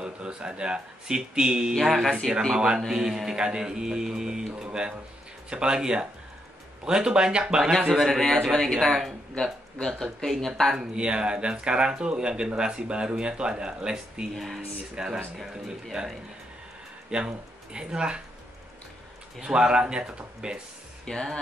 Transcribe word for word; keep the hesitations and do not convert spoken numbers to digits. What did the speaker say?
Terus ada Siti, Ya, Kak Siti Siti, bener. Rahmawati, Siti K D I, Betul, betul. Gitu kan. Siapa lagi ya? Pokoknya itu banyak banget Banyak sih sebenarnya, cuman yang kita nggak nggak ke keingetan. Iya, dan sekarang tuh yang generasi barunya tuh ada Lesti Yes, betul sekarang itu gitu sekali, ya, kan. Ini. Yang ya itulah, Ya. suaranya tetap best. Ya.